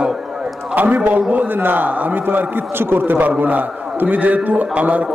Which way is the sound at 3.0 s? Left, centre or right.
Right.